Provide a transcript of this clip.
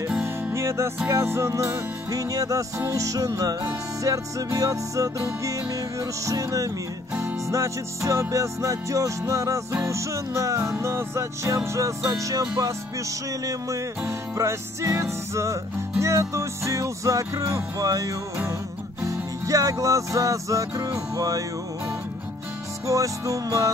Недосказано и недослушано, сердце бьется другими вершинами. Значит, все безнадежно разрушено. Но зачем же, зачем поспешили мы проститься? Нету сил, закрываю я глаза, закрываю сквозь туман.